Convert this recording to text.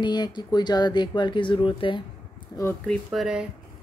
नहीं है कि कोई ज़्यादा देखभाल की ज़रूरत है। और क्रीपर है।